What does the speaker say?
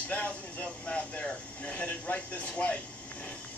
Thousands of them out there, and they're headed right this way.